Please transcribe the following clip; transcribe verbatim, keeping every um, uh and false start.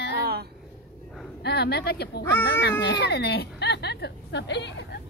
À, mấy cái chụp một hình nó nằm nghẽ này nè.